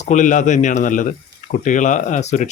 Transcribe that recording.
സ്കൂളില്ലാത്തത് തന്നെയാണ് നല്ലത്. കുട്ടികളെ.